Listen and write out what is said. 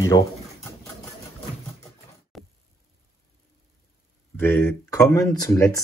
Wieder. Willkommen zum letzten.